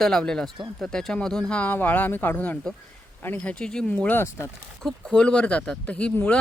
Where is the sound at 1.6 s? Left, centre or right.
Left.